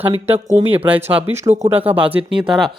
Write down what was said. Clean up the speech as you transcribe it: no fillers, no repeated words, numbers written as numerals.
খানিকটা কমিয়ে প্রায় 26 লক্ষ টাকা বাজেট নিয়ে তারা।